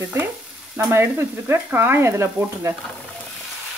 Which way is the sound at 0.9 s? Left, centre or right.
Right.